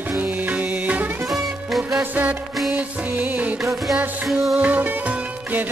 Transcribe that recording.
Που χάσα τη συντροφιά σου. Και